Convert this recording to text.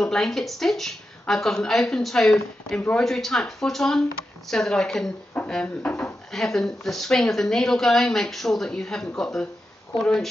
Blanket stitch. I've got an open toe embroidery type foot on so that I can have the swing of the needle going, make sure that you haven't got the 1/4 inch.